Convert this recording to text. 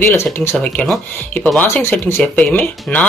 செட்டிங்ஸை வைக்கணும். இப்போ washing settings எப்பயுமே நான்